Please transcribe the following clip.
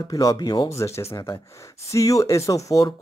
ཕི་ལོག་བིང་འོག་ཟེར་ཅེས་ང་ཏང་། CuSO4